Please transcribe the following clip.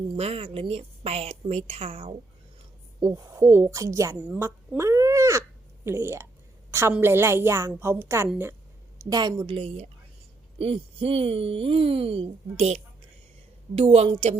มากแล้วเนี่ย8ไม้เท้า โอ้โห ขยันมากๆเลยอะทำหลายๆอย่างพร้อมกันน่ะ ได้หมดเลยอะ เด็ก ดวงจะ